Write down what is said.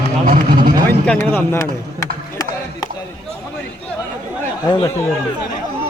എനിക്ക് അങ്ങനെ തന്നാണ്. അത് ലക്ഷം.